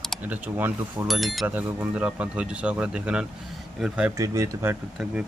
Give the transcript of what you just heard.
এটা হচ্ছে 1 টু 4 বাজে খেলা থাকবে বন্ধুরা, আপনার ধৈর্য সহকারে দেখে নেন। এবার 5 টু 8 বাজিতে 5 টু থাকবে।